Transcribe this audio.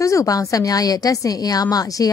စုစုပေါင်းစက်များရဲ့ တပ်ဆင်အင်အားမှ ရေ